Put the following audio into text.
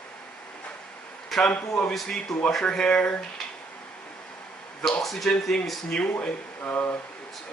Shampoo, obviously, to wash your hair. The oxygen thing is new. It's